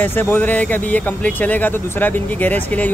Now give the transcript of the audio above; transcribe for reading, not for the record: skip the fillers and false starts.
ऐसे बोल रहे हैं कि अभी ये कंप्लीट चलेगा तो दूसरा भी इनकी गैरेज के लिए।